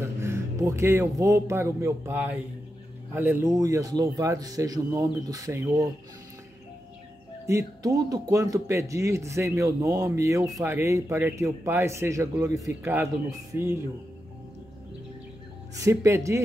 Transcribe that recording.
Porque eu vou para o meu Pai. Aleluias, louvado seja o nome do Senhor. E tudo quanto pedirdes em meu nome, eu farei para que o Pai seja glorificado no Filho. Se pedir